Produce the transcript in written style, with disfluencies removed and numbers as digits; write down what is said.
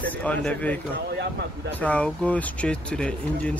On the vehicle. So I'll go straight to the engine.